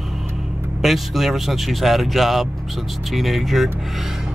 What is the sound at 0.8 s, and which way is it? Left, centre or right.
Speech, centre.